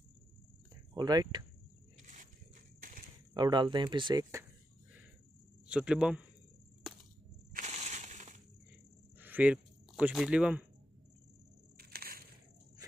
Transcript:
Alright, अब डालते हैं फिर से एक सुतली बम, फिर कुछ बिजली बम।